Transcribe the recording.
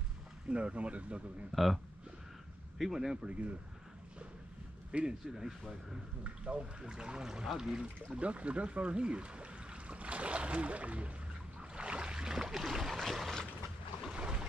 No, I'm talking about this duck over here. Oh. He went down pretty good. He didn't sit down, he splashed down. Dog still got run. I'll get him. The duck's farther than he is. He ain't got there yet.